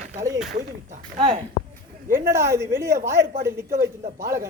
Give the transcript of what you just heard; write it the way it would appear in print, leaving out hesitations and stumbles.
தலையை கொய்து விட்டான். என்னடா இது, வெளியே வாயற்பாடில் நிற்க வைத்திருந்த பாலகன்.